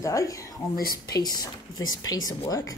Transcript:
Today on this piece of work.